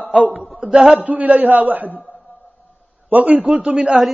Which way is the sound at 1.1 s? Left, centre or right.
Right.